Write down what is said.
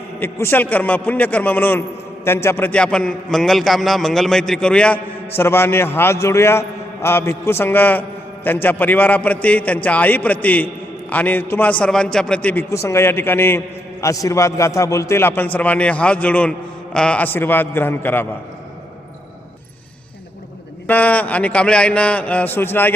एक कुशल कर्म, पुण्यकर्म म्हणून त्यांच्याप्रती आपण मंगलकामना, मंगलमैत्री करूया. सर्वांनी हात जोडूया. भिक्खू संघ त्यांच्या परिवाराप्रती, त्यांच्या आईप्रती आणि तुम्हा सर्वांच्या प्रती भिक्खू संघ या ठिकाणी आशीर्वाद गाथा बोलतील. आपण सर्वांनी हात जोडून आशीर्वाद ग्रहण करावा. आणि कांबळे आईंना सूचना.